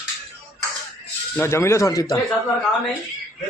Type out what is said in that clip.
ના, જમી લો શાંતિ. ખાવા નહીં.